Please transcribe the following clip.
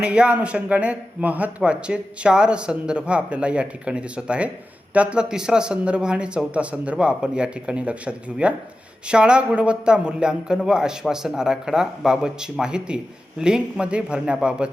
आणि या अनुषंगाने महत्त्वाचे चार संदर्भ आपल्याला या ठिकाणी दिसत आहेत. त्यातला तिसरा संदर्भ आणि चौथा संदर्भ आपण या ठिकाणी लक्षात घेऊया. शाळा गुणवत्ता मूल्यांकन व आश्वासन आराखडा बाबतची माहिती लिंकमध्ये भरण्याबाबत.